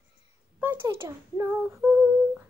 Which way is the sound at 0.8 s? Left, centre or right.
Centre.